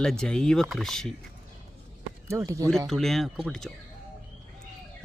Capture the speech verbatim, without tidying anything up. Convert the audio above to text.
നല്ല ജൈവ കൃഷി. ഇത് ഒരു തുള്ളിയൊക്കെ പൊട്ടിച്ചോ.